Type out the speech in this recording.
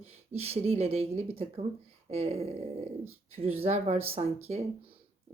İş yeriyle de ilgili bir takım pürüzler var sanki.